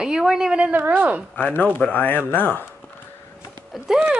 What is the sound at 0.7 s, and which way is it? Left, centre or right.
Speech, right.